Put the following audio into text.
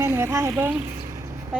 แม่เหนือถ่ายให้เบิ่ง ไป